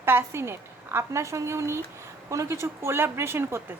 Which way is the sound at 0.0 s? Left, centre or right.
Right.